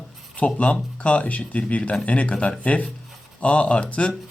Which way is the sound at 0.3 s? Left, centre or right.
Left.